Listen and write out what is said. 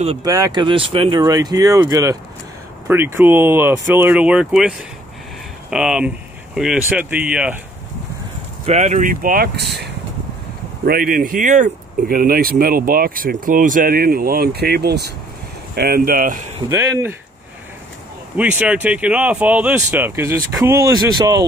To the back of this fender right here, we've got a pretty cool filler to work with. We're going to set the battery box right in here. We've got a nice metal box and close that in, long cables. And then we start taking off all this stuff, because as cool as this all